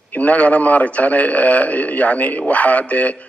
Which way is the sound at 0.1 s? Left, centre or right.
Left.